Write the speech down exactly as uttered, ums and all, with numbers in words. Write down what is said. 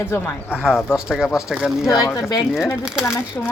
জমায়। হ্যাঁ, দশ টাকা পাঁচ টাকা নিয়ে আমার কাছ একটা ব্যাংক নিয়ে কিনে দিয়েছিলাম এক সময়।